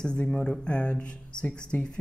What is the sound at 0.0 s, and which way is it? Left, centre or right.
Speech, centre.